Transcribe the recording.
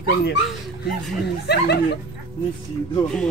Ко мне. Иди, неси мне. Неси дома.